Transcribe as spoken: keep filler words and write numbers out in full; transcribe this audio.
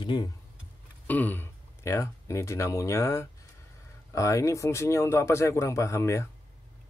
Ini ya, ini dinamonya. Uh, ini fungsinya untuk apa saya kurang paham ya.